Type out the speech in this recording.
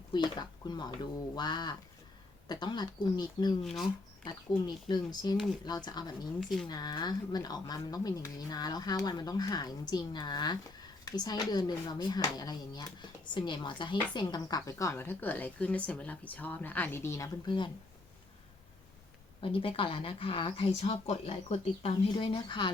คุยกับคุณหมอดูว่า แต่ต้องรัดกุมนิดนึงเนาะรัดกุมนิดนึง เช่นเราจะเอาแบบนี้จริงๆนะ มันออกมามันต้องเป็นอย่างนี้นะ แล้ว5 วันมันต้องหายจริงๆนะ ไม่ใช่เดือนนึงเราไม่หายอะไรอย่างเงี้ย ส่วนใหญ่หมอจะให้เซ็นกำกับไว้ก่อนว่าถ้าเกิดอะไรขึ้นเซ็นไว้รับผิดชอบนะ อ่านดีๆนะเพื่อนๆ วันนี้ไปก่อนแล้วนะคะ ใครชอบกดไลค์กดติดตามให้ด้วยนะคะ